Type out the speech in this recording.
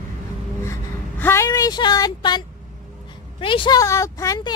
Hi, Rachel and Rachel Alpante.